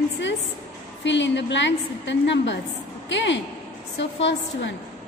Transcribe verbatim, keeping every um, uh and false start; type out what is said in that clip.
Fill in the blanks with the numbers. Okay. So first one.